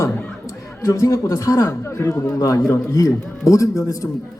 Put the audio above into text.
좀 생각보다 사랑 그리고 뭔가 이런 일 모든 면에서 좀.